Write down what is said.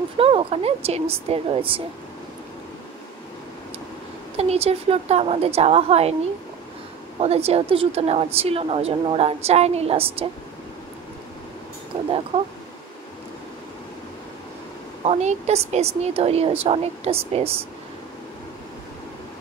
Floor, ওখানে জেন্টসদের রয়েছে। তো নিচের ফ্লোরটা আমাদের যাওয়া হয়নি, ওদের যেহেতু জুতো নেওয়ার ছিল না ওই জন্য ওরা আর যায়নি লাস্টে। তো দেখো অনেকটা স্পেস নিয়ে তৈরি হয়েছে, অনেকটা স্পেস।